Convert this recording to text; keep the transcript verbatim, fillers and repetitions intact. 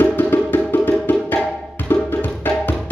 (no speech)